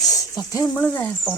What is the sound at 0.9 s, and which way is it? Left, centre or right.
Speech, left.